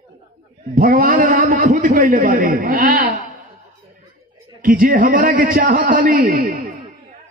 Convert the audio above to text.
भगवान राम खुद कहले बानी कि जे हमारा के चाहतानी।